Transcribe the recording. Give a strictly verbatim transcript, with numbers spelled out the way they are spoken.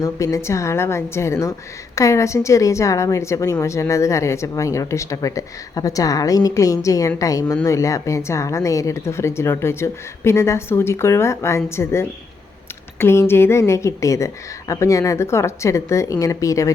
പിന്നെ ചാള വാങ്ങിച്ചായിരുന്നു. കഴിഞ്ഞ പ്രാവശ്യം ചെറിയ ചാള മേടിച്ചപ്പോൾ നിമോഷൻ അത് കറി വെച്ചപ്പോൾ ഭയങ്കരമായിട്ട് ഇഷ്ടപ്പെട്ട്. അപ്പോൾ ചാള ഇനി ക്ലീൻ ചെയ്യാൻ ടൈമൊന്നുമില്ല. അപ്പോൾ ഞാൻ ചാള നേരെ എടുത്ത് ഫ്രിഡ്ജിലോട്ട് വെച്ചു. പിന്നെ ഇതാ സൂചിക്കൊഴുവ വാങ്ങിച്ചത് ക്ലീൻ ചെയ്ത് തന്നെ കിട്ടിയത്. അപ്പോൾ ഞാനത് കുറച്ചെടുത്ത് ഇങ്ങനെ പീര.